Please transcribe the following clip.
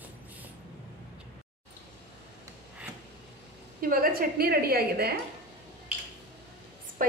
ಇವಾಗ ಚಟ್ನಿ ರೆಡಿಯಾಗಿದೆ.